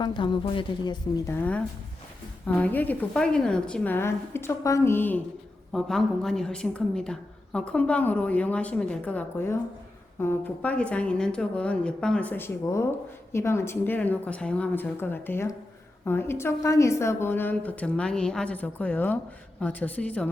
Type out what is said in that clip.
방도 한번 보여드리겠습니다. 여기 붙박이는 없지만 이쪽 방이 방 공간이 훨씬 큽니다. 큰 방으로 이용하시면 될 것 같고요. 붙박이장 있는 쪽은 옆방을 쓰시고 이 방은 침대를 놓고 사용하면 좋을 것 같아요. 이쪽 방에서 보는 전망이 아주 좋고요. 저수지.